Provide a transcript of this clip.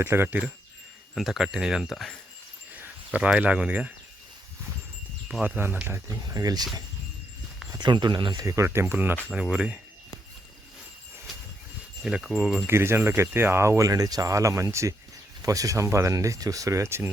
ఎట్లా కట్టిరు, అంతా కట్టిన ఇదంతా ఒక రాయిలాగా ఉందిగా, పాత అన్నట్లు అయితే నాకు తెలిసి అట్లా ఉంటుండే అన్నట్లు. ఇక్కడ టెంపుల్ ఉన్నట్లు ఊరి. వీళ్ళకు గిరిజనులకైతే ఆవులు అనేది చాలా మంచి పశు సంపద అండి. చూస్తారు కదా చిన్న.